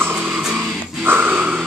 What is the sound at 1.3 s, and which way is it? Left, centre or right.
Music, right.